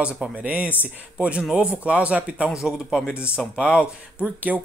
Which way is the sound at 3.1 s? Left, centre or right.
Right.